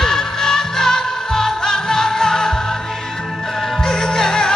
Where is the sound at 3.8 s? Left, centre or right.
Centre.